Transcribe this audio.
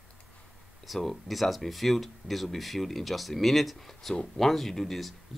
So this has been filled. This will be filled in just a minute. So once you do this,